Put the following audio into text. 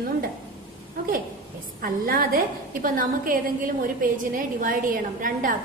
Okay, അല്ലാതെ ഇപ്പൊ നമുക്ക് ഏതെങ്കിലും ഒരു പേജിനെ ഡിവൈഡ് ചെയ്യണം, രണ്ടാക്കണം.